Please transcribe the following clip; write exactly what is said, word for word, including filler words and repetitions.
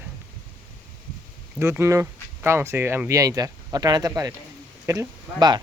દૂધનું કામ છે એમ વ્યાઈ તાર અટાણે તો પારે કેટલું બાર.